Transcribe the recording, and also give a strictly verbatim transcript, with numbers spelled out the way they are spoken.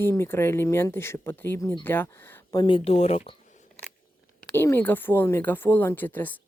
Мікроелементи, що потрібні для помідорок. І мегафол, мегафол антитрес.